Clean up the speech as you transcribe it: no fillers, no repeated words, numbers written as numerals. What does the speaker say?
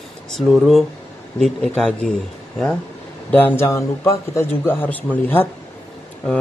seluruh lead EKG ya. Dan jangan lupa kita juga harus melihat